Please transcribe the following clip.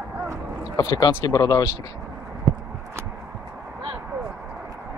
Африканский бородавочник.